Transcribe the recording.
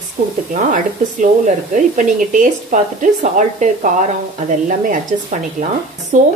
கொடுத்துக்கலாம். அடுப்பு ஸ்லோவில் இருக்குது. இப்போ நீங்கள் டேஸ்ட் பார்த்துட்டு சால்ட்டு, காரம் அதெல்லாமே அட்ஜஸ்ட் பண்ணிக்கலாம்.